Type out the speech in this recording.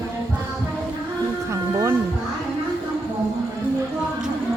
อยู่ข้างบน